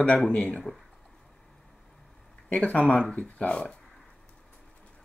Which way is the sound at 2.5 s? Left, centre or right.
Left.